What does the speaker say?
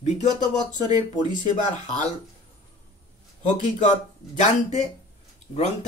বিগত বৎসরের পরিষেবার হাল হকিকত জানতে।